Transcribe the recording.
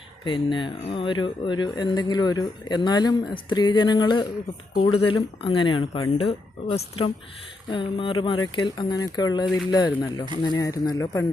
പിന്നെ ഒരു ഒരു എന്തെങ്കിലും ഒരു, എന്നാലും സ്ത്രീജനങ്ങൾ കൂടുതലും അങ്ങനെയാണ്. പണ്ട് വസ്ത്രം മാറുമറയ്ക്കൽ അങ്ങനെയൊക്കെ ഉള്ളതില്ലായിരുന്നല്ലോ, അങ്ങനെയായിരുന്നല്ലോ പണ്ട്.